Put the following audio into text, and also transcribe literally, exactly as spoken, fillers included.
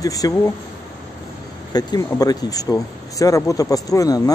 Прежде всего, хотим обратить, что вся работа построена на